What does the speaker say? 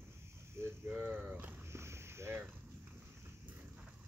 Good girl. There.